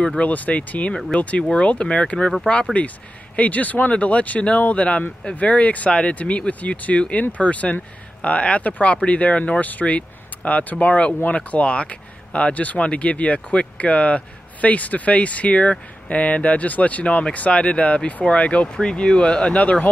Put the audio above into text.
Real Estate Team at Realty World, American River Properties. Hey, just wanted to let you know that I'm very excited to meet with you two in person at the property there on North Street tomorrow at 1 o'clock. Just wanted to give you a quick face-to-face here and just let you know I'm excited before I go preview another home.